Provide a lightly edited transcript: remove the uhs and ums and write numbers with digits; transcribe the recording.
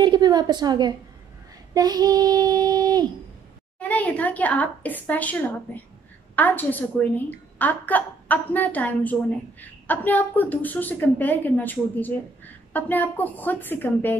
करके भी वापस आ गए। नहीं, कहना ये था कि आप स्पेशल आप हैं, आप जैसा कोई नहीं, आपका अपना टाइम जोन है। अपने आप को दूसरों से कंपेयर करना छोड़ दीजिए, अपने आप को खुद से कंपेयर।